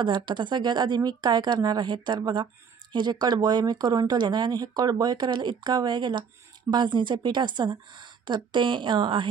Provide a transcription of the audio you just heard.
पदार्थ. आता सगळ्यात आधी मी काय करणार आहे तर बघा, हे जे कडबोळे मी करून ठेवले ना, आणि हे कडबोळे करायला इतका वेळ गेला, भाजणीचं पीठ असतं ना तर ते आहे.